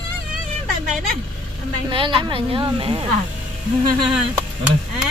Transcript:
Bye bye nè. Mẹ nói mà nhớ mẹ.